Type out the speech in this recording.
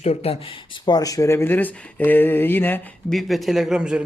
4'ten sipariş verebiliriz. Yine BIP ve Telegram üzerinden.